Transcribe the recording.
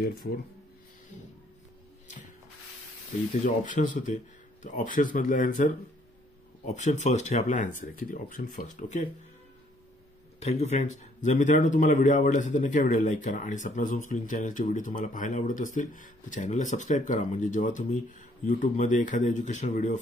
Therefore, तर इथे जे ऑप्शन्स होते, तर ऑप्शन्समधला answer option first हे आपला आन्सर आहे. किती? Option first. Okay, thank you friends. जर मित्रांनो तुम्हाला व्हिडिओ आवडला असेल तर नक्की व्हिडिओ लाईक करा आणि सपनाज होम स्कूलिंग चॅनलचे व्हिडिओ तुम्हाला पाहायला आवडत असतील तर चॅनलला सबस्क्राईब करा. म्हणजे जेव्हा तुम्ही यूट्यूबमध्ये एखादा एज्युकेशनल व्हिडिओ.